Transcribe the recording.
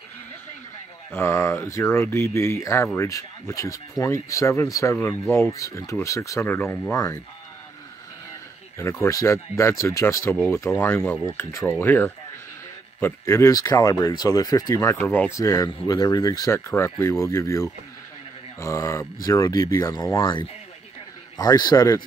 0 dB average, which is 0.77 volts into a 600 ohm line. And of course that's adjustable with the line level control here. But it is calibrated, so the 50 microvolts in, with everything set correctly, will give you 0 dB on the line. I set it